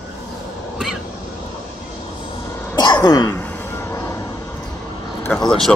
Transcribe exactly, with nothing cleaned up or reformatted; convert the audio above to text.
ככה זה עכשיו.